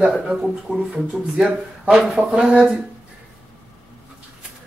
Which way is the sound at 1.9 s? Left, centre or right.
Centre.